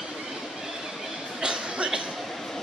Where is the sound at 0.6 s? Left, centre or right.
Centre.